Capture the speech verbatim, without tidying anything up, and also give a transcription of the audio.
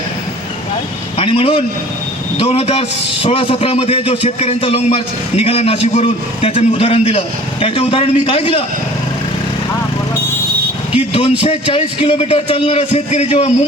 आणि म्हणून दोन हजार सोळा सतरामध्ये जो शेतकऱ्यांचा लॉंग मार्च निघाला नाशिकवरून, त्याचं मी उदाहरण दिलं. त्याचं उदाहरण मी काय दिलं की दोनशे चाळीस किलोमीटर चालणारा शेतकरी जेव्हा मुंबई